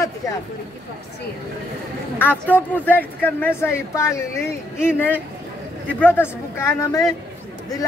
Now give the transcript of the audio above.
Αυτό που δέχτηκαν μέσα οι υπάλληλοι είναι την πρόταση που κάναμε, δηλαδή.